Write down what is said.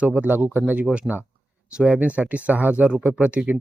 सोबत लागू करण्याची घोषणा. सोयाबीनसाठी 6,000 रुपये प्रति क्विंटल.